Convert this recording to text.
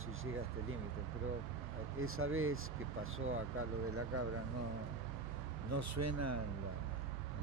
Si llega a este límite, pero esa vez que pasó acá lo de la cabra no suena en la